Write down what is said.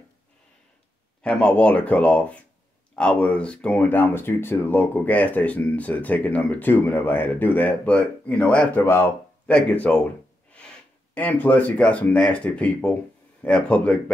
Had my water cut off. I was going down the street to the local gas station to take a number two whenever I had to do that. But, you know, after a while, that gets old. And plus, you got some nasty people at public